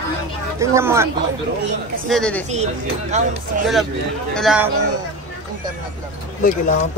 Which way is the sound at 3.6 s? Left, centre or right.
Centre.